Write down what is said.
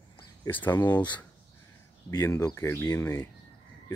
Estamos viendo que viene.